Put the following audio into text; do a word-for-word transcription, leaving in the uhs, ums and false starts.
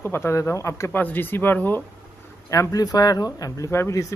आपको बता देता हूँ। आपके पास रिसीवर हो, एम्पलीफायर हो, एम्पलीफायर भी रिसीवर।